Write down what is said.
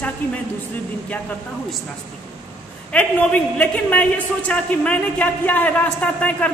कि मैं दूसरे दिन क्या करता हूँ इस रास्ते को। एट नोविंग, लेकिन मैं ये सोचा कि मैंने क्या किया है, रास्ता तय कर।